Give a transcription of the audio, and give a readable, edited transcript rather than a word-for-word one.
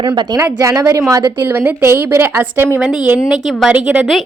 பார்த்தீங்கன்னா ஜனவரி மாதத்தில் வந்து தேய்பிறை அஷ்டமி வந்து என்னைக்கு வருகிறது,